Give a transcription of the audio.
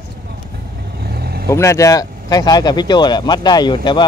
ผมน่าจะคล้ายๆกับพี่โจ้แหละมัดได้อยู่แต่ว่า